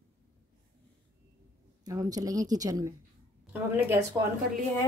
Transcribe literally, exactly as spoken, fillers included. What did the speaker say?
अब हम चलेंगे किचन में। अब हमने गैस को ऑन कर लिया है।